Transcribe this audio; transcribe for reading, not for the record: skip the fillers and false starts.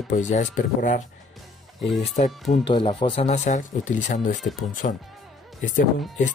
Pues ya es perforar este punto de la fosa nasal utilizando este punzón. Este